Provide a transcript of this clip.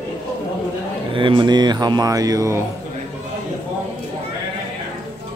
ມື້ນີ້ເຮົາມາຢູ່